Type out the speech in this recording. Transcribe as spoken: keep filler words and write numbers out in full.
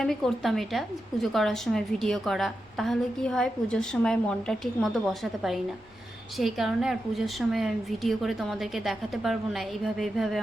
আমি করতাম এটা, পুজো করার সময় ভিডিও করা। তাহলে কি হয়, পুজোর সময় মনটা ঠিক মতো বসাতে পারি না। সেই কারণে আর পুজোর সময় আমি ভিডিও করে তোমাদেরকে দেখাতে পারবো না এইভাবে এইভাবে।